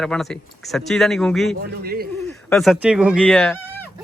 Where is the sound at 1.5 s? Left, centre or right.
Right.